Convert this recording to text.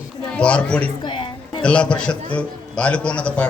ద్వారపూడి జిల్లా పరిషత్ బాలికోన్నత.